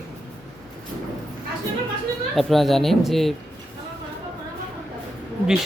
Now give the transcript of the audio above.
আপনারা জানেন যে।